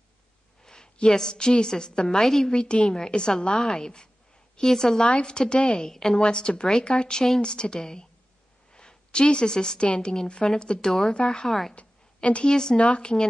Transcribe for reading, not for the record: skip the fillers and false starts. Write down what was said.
Yes, Jesus, the mighty Redeemer, is alive. He is alive today and wants to break our chains today. Jesus is standing in front of the door of our heart, and he is knocking and